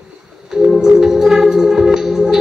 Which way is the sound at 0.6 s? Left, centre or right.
Right.